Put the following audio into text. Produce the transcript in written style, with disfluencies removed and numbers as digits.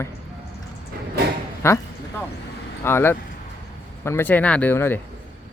ฮะ ไม่ต้อง แล้วมันไม่ใช่หน้าเดิมแล้วเด็